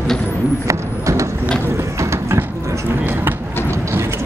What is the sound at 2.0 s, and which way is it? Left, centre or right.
Clip-clop, right.